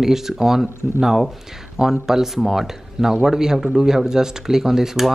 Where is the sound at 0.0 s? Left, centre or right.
Centre.